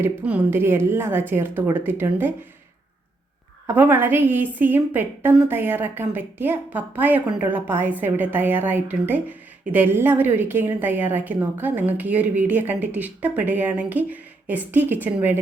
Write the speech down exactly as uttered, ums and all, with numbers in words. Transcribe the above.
പരിപ്പും മുന്തിരി എല്ലാം അതാ ചേർത്ത് കൊടുത്തിട്ടുണ്ട്. അപ്പോൾ വളരെ ഈസിയും പെട്ടെന്ന് തയ്യാറാക്കാൻ പറ്റിയ പപ്പായ കൊണ്ടുള്ള പായസം ഇവിടെ തയ്യാറായിട്ടുണ്ട്. ഇതെല്ലാവരും ഒരിക്കലെങ്കിലും തയ്യാറാക്കി നോക്കുക. നിങ്ങൾക്ക് ഈ ഒരു വീഡിയോ കണ്ടിട്ട് ഇഷ്ടപ്പെടുകയാണെങ്കിൽ S T kitchen world.